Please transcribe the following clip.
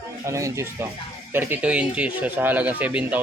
Anong inches to? 32 inches. So sa halagang 7,000.